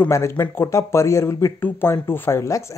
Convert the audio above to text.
Management quota per year will be 2.25 lakhs.